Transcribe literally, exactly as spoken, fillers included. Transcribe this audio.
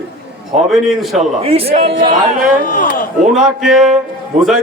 হবেন ইনশাল্লাহ। তাহলে ওনাকে বোঝাই।